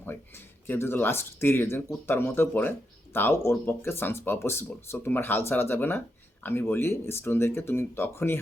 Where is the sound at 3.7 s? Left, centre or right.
Left.